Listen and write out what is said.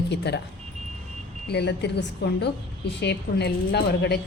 ಈ ಥರ ಇಲ್ಲೆಲ್ಲ ತಿರುಗಿಸ್ಕೊಂಡು ಈ ಶೇಪ್ಗಳನ್ನೆಲ್ಲ ಹೊರಗಡೆ.